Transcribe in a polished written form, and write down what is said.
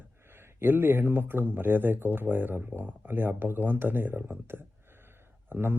ಎಲ್ಲಿ ಹೆಣ್ಮಕ್ಳಿಗೆ ಮರ್ಯಾದೆ ಗೌರವ ಇರಲ್ವೋ ಅಲ್ಲಿ ಆ ಭಗವಂತನೇ ಇರಲ್ವಂತೆ. ನಮ್ಮ.